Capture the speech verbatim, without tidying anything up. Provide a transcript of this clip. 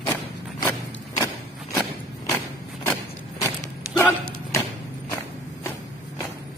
Gerak.